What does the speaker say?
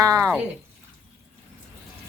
9